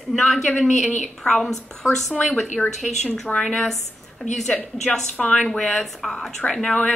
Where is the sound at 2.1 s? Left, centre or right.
Left.